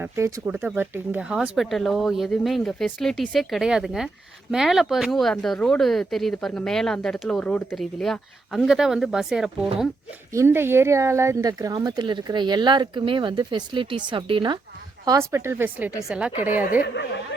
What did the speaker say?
பேச்சு கொடுத்த. பட் இங்கே ஹாஸ்பிட்டலோ எதுவுமே இங்கே ஃபெசிலிட்டிஸே கிடையாதுங்க. மேலே பாருங்க, அந்த ரோடு தெரியுது பாருங்கள், மேலே அந்த இடத்துல ஒரு ரோடு தெரியுது இல்லையா, அங்கே தான் வந்து பஸ் ஏற போகணும். இந்த ஏரியாவில் இந்த கிராமத்தில் இருக்கிற எல்லாருக்குமே வந்து ஃபெசிலிட்டிஸ் அப்படின்னா ஹாஸ்பிட்டல் ஃபெசிலிட்டிஸ் எல்லாம் கிடையாது.